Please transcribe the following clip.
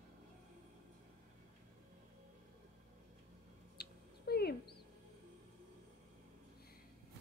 Sweeps.